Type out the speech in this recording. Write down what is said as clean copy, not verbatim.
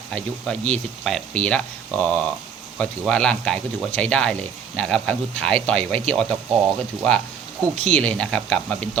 อายุก็ 28 ปีแล้ว ก็ถือว่าร่างกายก็ถือว่าใช้ได้เลยนะครับครั้งสุดท้ายต่อยไว้ที่อตกก็ถือว่าคู่ขี้เลยนะครับ กลับมาเป็น